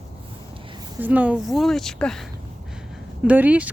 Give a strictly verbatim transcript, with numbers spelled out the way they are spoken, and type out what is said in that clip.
Знову вуличка, доріжка.